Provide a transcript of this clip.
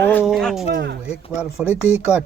એકવાર ફરીથી કટ.